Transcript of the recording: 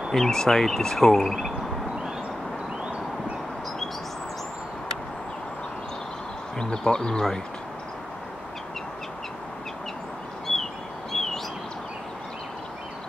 Inside this hole. In the bottom right.